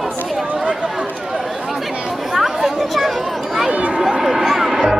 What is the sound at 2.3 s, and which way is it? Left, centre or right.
Chatter, centre.